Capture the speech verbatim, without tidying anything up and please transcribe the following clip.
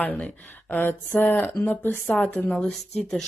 Це написати на листі те,